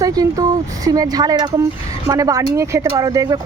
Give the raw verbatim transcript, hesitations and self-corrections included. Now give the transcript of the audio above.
কিন্তু সিমের ঝাল এরকম মানে বানিয়ে খেতে পারো, দেখবে।